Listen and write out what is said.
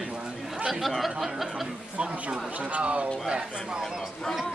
She's retired from phone service, that's Oh, that's.